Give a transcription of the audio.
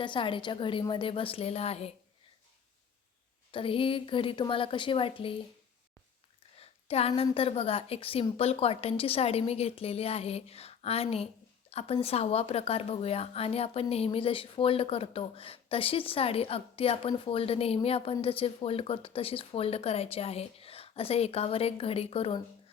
त्या साडीच्या घडीमध्ये बसलेला आहे. तर ही घडी तुम्हाला कशी वाटली? त्यानंतर बघा, एक सिंपल कॉटनची साडी मी घेतलेली आहे आणि आपण सहावा प्रकार बघूया. आणि आपण नेहमी जशी फोल्ड करतो तशीच साडी अगदी आपण फोल्ड नेहमी आपण जसे फोल्ड करतो तशीच फोल्ड करायची आहे. असं एकावर एक घडी करून.